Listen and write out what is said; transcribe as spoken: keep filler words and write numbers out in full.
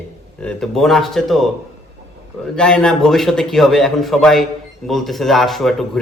তো বোন আসছে, তো জানি না ভবিষ্যতে কি হবে। এখন সবাই বলতেছে যে আসো একটু ঘুরে।